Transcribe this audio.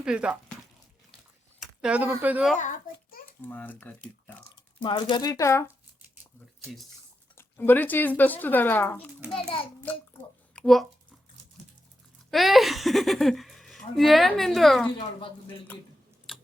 Pizza ಯಾವುದು ಪಪ್ಪ ಇದು? Margarita. Margarita. Cheese. ಬರೀ ಚೀಸ್ ಬೆಸ್ಟ್ ತರ. ಓ ಏ, ಏನ್ ನಿಂದು? ಬೆಳಗ್ಗೆ.